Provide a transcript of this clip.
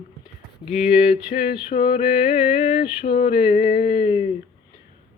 গিয়েছে সরে সরে।